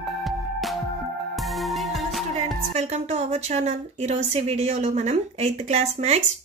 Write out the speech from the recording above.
Hello students, welcome to our channel. ఈరోజు ఈ వీడియోలో మనం 8th class maths.